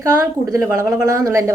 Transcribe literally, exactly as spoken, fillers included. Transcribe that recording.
ക്കാൾ കൂടുതൽ വളവളവള എന്നുള്ള എന്റെ.